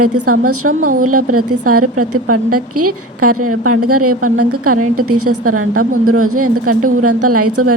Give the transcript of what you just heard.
ప్రతి సంవత్సరం మా ఊర్లో ప్రతిసారి ప్రతి పండక్కి పండుగ రేపు అన్నాక కరెంటు తీసేస్తారంట ముందు రోజు. ఎందుకంటే ఊరంతా లైట్స్.